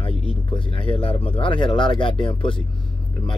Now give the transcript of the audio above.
Are you eating pussy? And I hear a lot of mother. I done had a lot of goddamn pussy in my